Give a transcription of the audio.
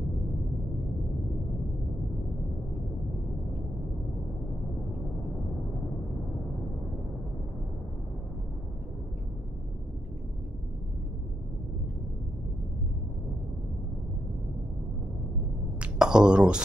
Алрос.